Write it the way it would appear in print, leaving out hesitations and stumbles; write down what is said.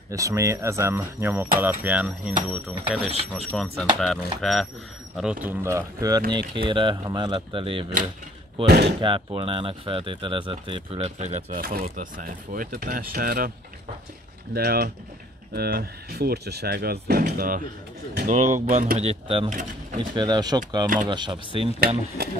És mi ezen nyomok alapján indultunk el, és most koncentrálunk rá a rotunda környékére, a mellette lévő korai kápolnának feltételezett épületre, illetve a palotaszárny folytatására. De a furcsaság az lett a dolgokban, hogy itt például sokkal magasabb szinten.